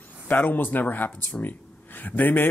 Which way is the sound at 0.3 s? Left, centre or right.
Left.